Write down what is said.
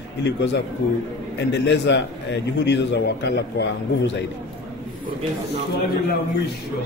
Ili kuweza kuendeleza juhudi hizo za wakala kwa nguvu zaidi. Swali la mwisho.